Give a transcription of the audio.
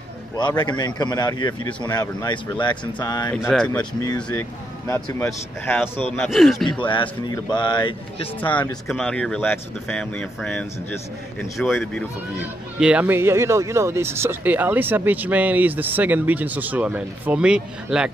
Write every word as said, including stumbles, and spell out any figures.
Well, I recommend coming out here if you just want to have a nice, relaxing time. Exactly. Not too much music, not too much hassle, not too much people asking you to buy. Just time, just come out here, relax with the family and friends, and just enjoy the beautiful view. Yeah, I mean, you know, you know, this so, eh, Alicia Beach, man, is the second beach in Sosua, man. For me, like.